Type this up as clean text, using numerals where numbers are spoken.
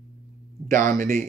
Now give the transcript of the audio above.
Dominate.